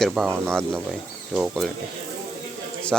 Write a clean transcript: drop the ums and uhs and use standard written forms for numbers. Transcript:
ભાવનો આજનો ભાઈ. જો ક્વોલિટી.